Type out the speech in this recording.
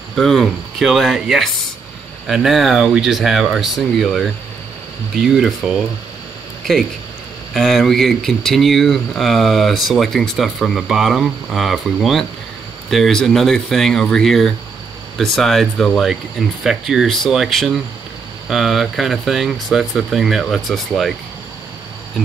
Boom, kill that, yes. And now we just have our singular, beautiful cake. And we could continue selecting stuff from the bottom if we want. There's another thing over here besides the like infect your selection kind of thing. So that's the thing that lets us like